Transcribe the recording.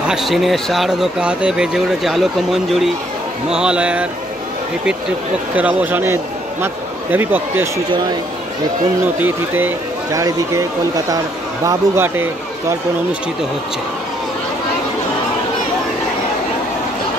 আশ্বিনের শারদ প্রাতে বেজে উঠেছে আলোকমঞ্জুরি। মহালয়ার এই পিতৃপক্ষের অবসানে দেবীপক্ষের সূচনায় এই পুণ্যতিথিতে চারিদিকে কলকাতার বাবুঘাটে তর্পণ অনুষ্ঠিত হচ্ছে।